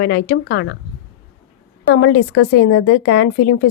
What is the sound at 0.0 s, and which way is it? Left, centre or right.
Speech, left.